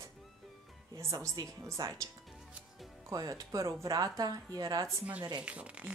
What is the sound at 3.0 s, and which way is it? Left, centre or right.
A woman's voice, right.